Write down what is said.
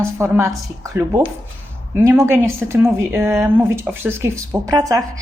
Transformacji klubów. Nie mogę niestety mówić o wszystkich współpracach.